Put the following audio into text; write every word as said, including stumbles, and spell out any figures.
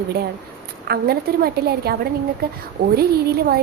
ഇവിടെയാണ്. അങ്ങനത്തെ ഒരു മട്ടിലായിരിക്കും. അവിടെ നിങ്ങൾക്ക് ഒരു രീതിയിലും.